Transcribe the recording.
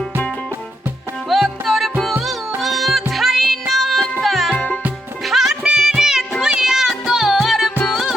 ও তোর বুঝাই নৌকা ঘাটে রে থুইয়া, তোর।